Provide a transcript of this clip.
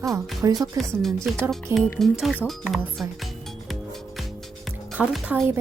덜 섞였었는지 저렇게 뭉쳐서 나왔어요. 가루 타입의